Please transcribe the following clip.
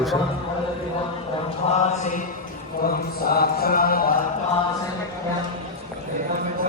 છે.